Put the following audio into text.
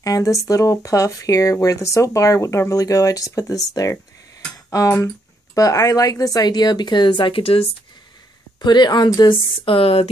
And this little puff here where the soap bar would normally go, I just put this there. But I like this idea because I could just put it on this,